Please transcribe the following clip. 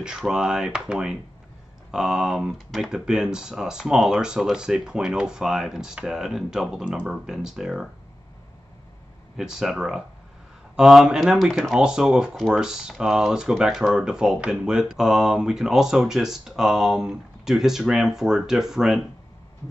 Try point, make the bins smaller. So let's say 0.05 instead and double the number of bins there, etc. And then we can also, of course, let's go back to our default bin width. We can also just do histogram for different